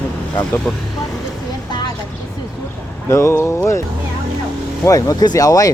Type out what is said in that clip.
ครับตัว พ่อสิไปซื้อตากับไปซื้อชุด โอ้ย ไม่เอาแล้ว โอ้ยมันคือสิเอาไว้